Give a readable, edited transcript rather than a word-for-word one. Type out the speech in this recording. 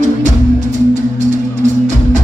(no speech)